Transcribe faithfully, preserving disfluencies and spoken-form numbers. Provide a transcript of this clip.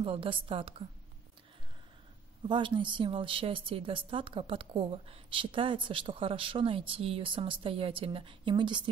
Достатка. Важный символ счастья и достатка – подкова. Считается, что хорошо найти ее самостоятельно, и мы действительно.